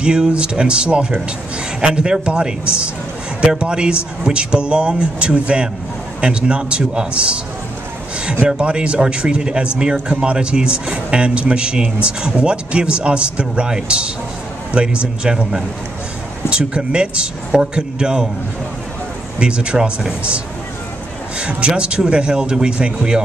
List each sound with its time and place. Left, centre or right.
0.0 s a man's voice: centre
8.5 s a man's voice: centre
19.3 s a man's voice: right
21.4 s a man's voice: right